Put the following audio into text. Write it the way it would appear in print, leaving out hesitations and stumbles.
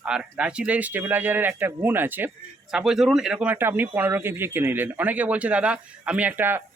আর রাঁচিলের স্টেবিলাইজারের একটা গুণ আছে। সাপোজ ধরুন এরকম একটা আপনি 15 কেভি কিনে নিলেন। অনেকে বলছে দাদা আমি একটা